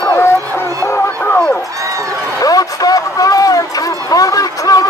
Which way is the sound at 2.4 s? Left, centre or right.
Left.